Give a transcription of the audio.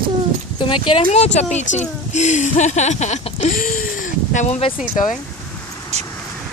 Tú me quieres mucho, Pichi. Dame un besito, ¿ven?